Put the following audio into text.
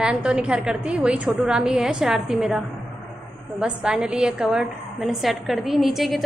बहन तो नहीं खैर करती, वही छोटू राम ही है शरारती मेरा। तो बस फाइनली ये कवर्ड मैंने सेट कर दी। नीचे की तो।